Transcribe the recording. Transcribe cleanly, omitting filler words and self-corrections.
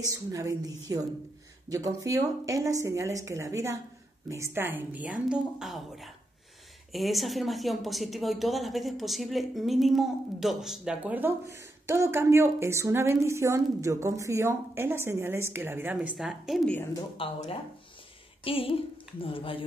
Es una bendición. Yo confío en las señales que la vida me está enviando ahora. Esa afirmación positiva y todas las veces posible, mínimo dos, ¿de acuerdo? Todo cambio es una bendición. Yo confío en las señales que la vida me está enviando ahora y nos va a ayudar.